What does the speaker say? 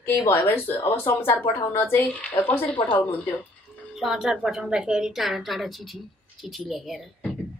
केही भयो भने अब समाचार पठाउन चाहिँ कसरी पठाउनुहुन्थ्यो? समाचार पठाउँदाखेरि टाढा टाढा चिठी लेखेर।